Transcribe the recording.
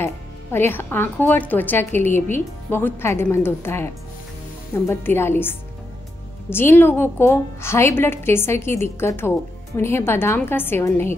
और यह आंखों और त्वचा के लिए भी बहुत फायदेमंद होता है। नंबर 43, जिन लोगों को high blood pressure की दिक्कत हो उन्हें बादाम का सेवन नहीं।